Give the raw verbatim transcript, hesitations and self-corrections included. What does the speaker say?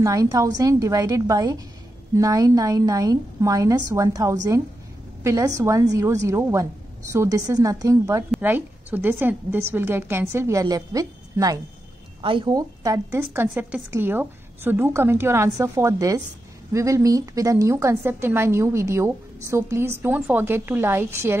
nine thousand divided by nine nine nine minus one thousand plus one zero zero one. So this is nothing but, right? So this and this will get cancelled. We are left with nine. I hope that this concept is clear. So do comment your answer for this. We will meet with a new concept in my new video. So please don't forget to like, share.